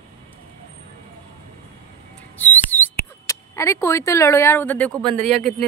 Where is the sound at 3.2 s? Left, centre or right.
Centre.